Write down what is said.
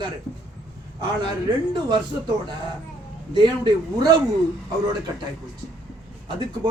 ஆனா 2 வருஷத்தோட தேவனுடைய உறவு அவரோட கட்டாயி போச்சு. அதுக்கு.